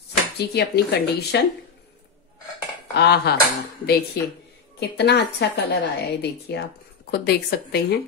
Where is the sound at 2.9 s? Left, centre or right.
Left.